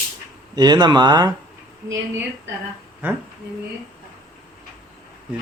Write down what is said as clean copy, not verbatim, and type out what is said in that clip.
ఏందమ్మా? నేను నేర్పుతారా? ఆ? నేను నేర్పుతా.